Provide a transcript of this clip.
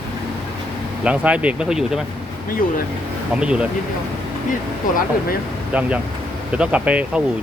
หลังซ้ายเบรกไม่ค่อยอยู่ใช่ไหม ไม่อยู่เลย อ๋อไม่อยู่เลย นิดเดียวพี่ตรวจร้านอื่นไหม ยังเดี๋ยวต้องกลับไปเข้าอู่